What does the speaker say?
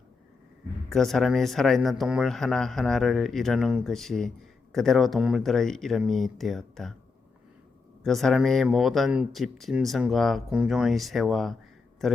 그 사람이 살아있는 동물 하나하나를 이루는 것이 그대로 동물들의 이름이 되었다. 그 사람이 모든 집짐승과 공중의 새와.